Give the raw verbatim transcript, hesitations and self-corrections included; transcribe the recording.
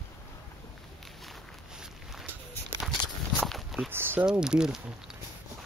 It's so beautiful.